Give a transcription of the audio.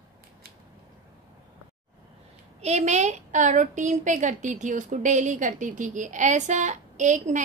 ये मैं रूटीन पे करती थी, उसको डेली करती थी कि ऐसा एक।